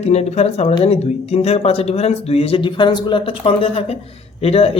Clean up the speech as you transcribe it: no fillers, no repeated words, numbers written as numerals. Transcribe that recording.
3-এর difference আমরা জানি 2, 3 থেকে 5-এর ডিফারেন্স 2। এই যে ডিফারেন্সগুলো একটা ছন্দে থাকে, এটা।